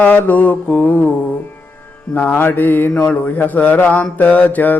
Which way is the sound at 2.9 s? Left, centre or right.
Left.